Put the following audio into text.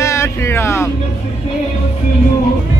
Shri Ram.